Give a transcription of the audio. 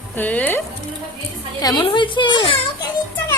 হ্যাঁ, কেমন হয়েছে?